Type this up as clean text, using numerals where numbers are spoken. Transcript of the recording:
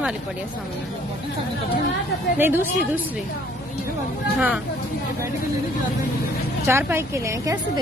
वाली पड़ी है सामने। नहीं, दूसरी दूसरी। हाँ, चारपाई के लिए कैसे?